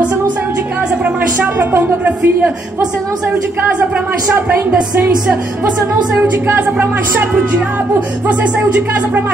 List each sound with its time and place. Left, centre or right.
1.0 s a woman's voice: right
6.4 s speech: right
8.3 s speech: right